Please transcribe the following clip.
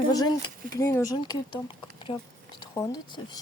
Важинки, блін, важинки там прям підходиться.